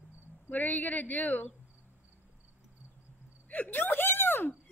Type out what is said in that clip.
What are you gonna do? You hit him!